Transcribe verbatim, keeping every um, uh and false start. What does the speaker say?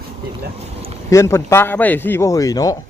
เห็นแล้ว เฮือนเพิ่นปะไว้ซี่บ่เฮ้ยเนาะ